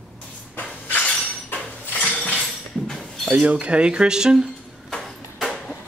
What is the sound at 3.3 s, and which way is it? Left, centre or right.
Speech, right.